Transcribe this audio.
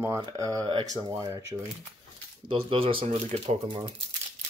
X and Y, actually. Those are some really good Pokemon.